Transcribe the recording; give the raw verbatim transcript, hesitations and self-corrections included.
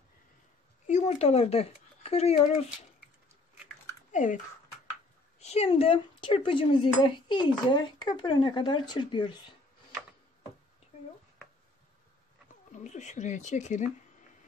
Yumurtaları da kırıyoruz. Evet. Şimdi çırpıcımız ile iyice köpürene kadar çırpıyoruz. Şöyle unumuzu şuraya çekelim.